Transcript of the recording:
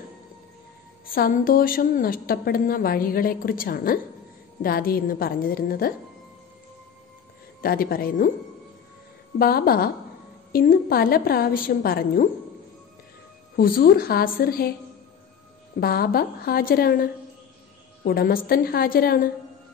സന്തോഷം നഷ്ടപ്പെടുന്ന വഴികളെക്കുറിച്ചാണ് ദാദി ഇന്ന് പറഞ്ഞു തരുന്നത്. ദാദി പറയുന്നു, ബാബ ഇന്ന് പല പ്രാവശ്യം പറഞ്ഞു, ഹുസൂർ ഹാസിർ ഹേ, ബാബ ഹാജരാണ്, ഉടമസ്ഥൻ ഹാജരാണ്.